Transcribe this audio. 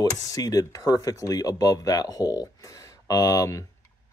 It's seated perfectly above that hole.